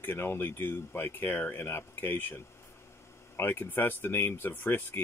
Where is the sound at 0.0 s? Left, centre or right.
Left.